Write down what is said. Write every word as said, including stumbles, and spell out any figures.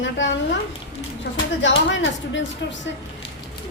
আনলাম, সবসময় তো যাওয়া হয় না স্টুডেন্ট স্টোরসে।